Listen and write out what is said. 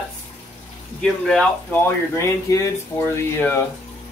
Give them out to all your grandkids for the